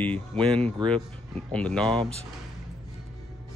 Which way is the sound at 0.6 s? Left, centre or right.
Centre.